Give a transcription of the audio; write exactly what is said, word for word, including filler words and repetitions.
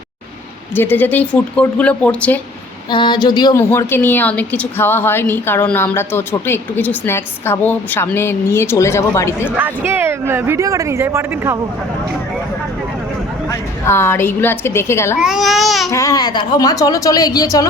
যেতে যেতেই ফুড কোর্টগুলো পড়ছে। যদিও মোহরকে নিয়ে অনেক কিছু খাওয়া হয়নি, কারণ আমরা তো ছোট, একটু কিছু স্ন্যাক্স খাবো, সামনে নিয়ে চলে যাব বাড়িতে। আজকে ভিডিও করে নিয়ে যাই, পরের দিন খাবো। আর এইগুলো আজকে দেখে গেলাম। হ্যাঁ হ্যাঁ দাঁড়াও মা, চলো চলো এগিয়ে চলো।